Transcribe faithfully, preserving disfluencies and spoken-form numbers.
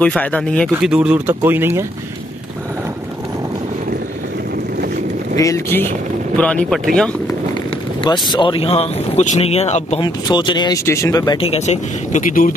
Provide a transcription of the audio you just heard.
कोई फ़ायदा नहीं है क्योंकि दूर दूर तक कोई नहीं है। रेल की पुरानी पटरियाँ बस, और यहाँ कुछ नहीं है। अब हम सोच रहे हैं स्टेशन पे बैठे कैसे, क्योंकि दूर।